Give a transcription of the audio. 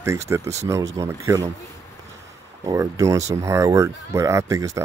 Thinks that the snow is going to kill him or doing some hard work, but I think it's the